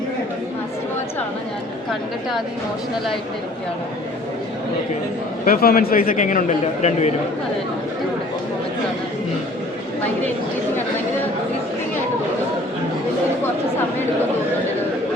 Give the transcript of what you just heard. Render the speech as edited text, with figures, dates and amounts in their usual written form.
Must watch ആണ്. ഞാൻ കണ്ടിട്ട് ആദ്യം ഇമോഷണൽ ആയിട്ടിരിക്കുകയാണ്. Okay, performance vice ഒക്കെ എങ്ങനെയുണ്ടല്ലോ രണ്ടുപേരും? അതെ, അടിപൊളി പെർഫോമൻസ് ആണ്. ഭയങ്കര എൻഗേജിങ് ആണ്, ഭയങ്കര ഗ്രിപ്പിംഗ് ആയിട്ട് തോന്നുന്നു. എനിക്ക് കുറച്ച് സമയം എടുക്കും തോന്നുന്നുണ്ട് ഇത്.